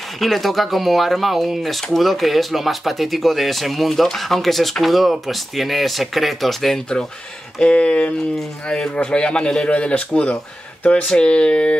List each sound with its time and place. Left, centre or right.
0.2 s speech: centre
7.6 s speech: left